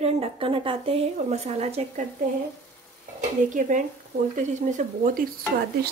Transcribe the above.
Friend ढक्कन हटाते हैं और मसाला चेक करते हैं। देखिए फ्रेंड, खोलते से इसमें से बहुत ही स्वादिष्ट।